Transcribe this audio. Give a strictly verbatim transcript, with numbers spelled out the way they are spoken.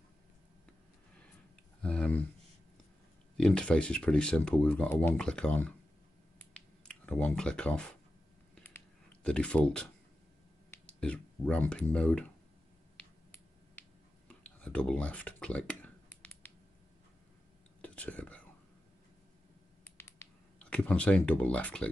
Um, the interface is pretty simple. We've got a one click on and a one click off. The default is ramping mode, and a double left click to turbo. I keep on saying double left click.